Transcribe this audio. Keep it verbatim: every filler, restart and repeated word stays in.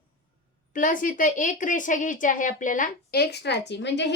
Plus इथं एक रेषा घ्यायची आहे आपल्याला एक्स्ट्राची, म्हणजे.